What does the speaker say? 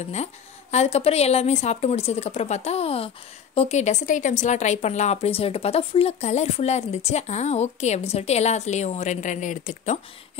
இருந்தேன். அதுக்கப்புறம் எல்லாமே சாப்பிட்டு முடிச்சதுக்கப்புறம் பார்த்தா ஓகே டெசர்ட் ஐட்டம்ஸ்லாம் ட்ரை பண்ணலாம் அப்படின்னு சொல்லிட்டு பார்த்தா ஃபுல்லாக கலர்ஃபுல்லாக இருந்துச்சு. ஓகே அப்படின்னு சொல்லிட்டு எல்லாத்துலேயும் ரெண்டு ரெண்டு எடுத்துக்கிட்டோம்.